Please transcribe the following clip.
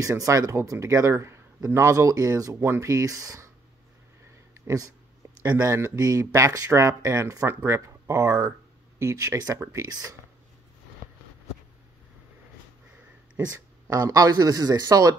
Inside that holds them together. The nozzle is one piece, and then the back strap and front grip are each a separate piece. Obviously, this is a solid